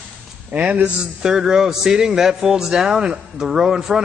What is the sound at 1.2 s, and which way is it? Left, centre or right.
A man's voice, centre.